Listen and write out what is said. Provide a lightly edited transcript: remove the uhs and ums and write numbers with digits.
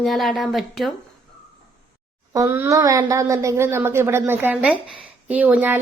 ഊഞ്ഞാലാടാൻ പറ്റും. ഒന്നും വേണ്ടെന്നുണ്ടെങ്കിൽ നമുക്ക് ഇവിടെ നിൽക്കാണ്ട് ഈ ഊഞ്ഞാൽ.